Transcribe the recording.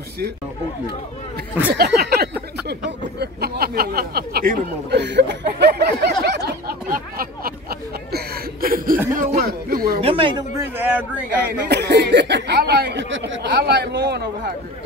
Shit, oatmeal. Any motherfucker. You know what? Them ain't them grits Al Green. Hey, I like Lauren over hot grits.